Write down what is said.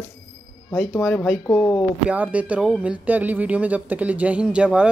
भाई तुम्हारे भाई को प्यार देते रहो। मिलते हैं अगली वीडियो में, जब तक के लिए जय हिंद जय भारत।